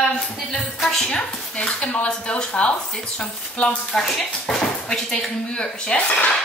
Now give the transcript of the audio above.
Dit leuke kastje. Deze, ik heb hem al uit de doos gehaald. Dit is zo'n plankenkastje. Wat je tegen de muur zet.